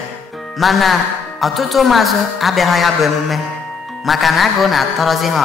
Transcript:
Mana ọtụtụ ụmụazụ abịaghị ya bụ emume maka na agụụ na-atọrọzi ha.